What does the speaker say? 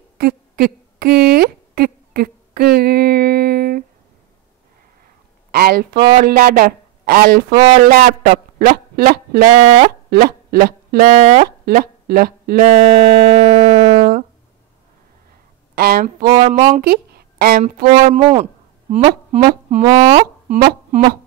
K, K, K, K, K, K. L for ladder, L for laptop, L, L, L, L, L, L, L, L, L. M for monkey, M for moon, M, M, M, M, M.